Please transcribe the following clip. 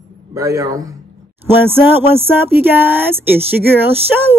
Bye, y'all. What's up, you guys? It's your girl, Shala.